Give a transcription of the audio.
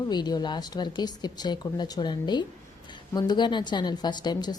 Video last వరకు skip చేయకుండా చూడండి. ముందుగా నా channel first time.